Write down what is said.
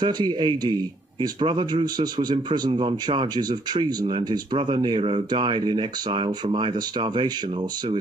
30 AD, his brother Drusus was imprisoned on charges of treason and his brother Nero died in exile from either starvation or suicide.